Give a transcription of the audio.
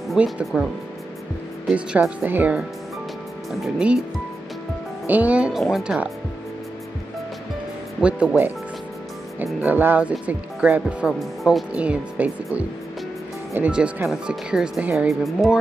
With the Grow. This traps the hair underneath and on top with the wax, and it allows it to grab it from both ends basically, and it just kind of secures the hair even more.